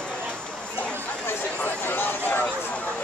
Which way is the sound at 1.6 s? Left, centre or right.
Left.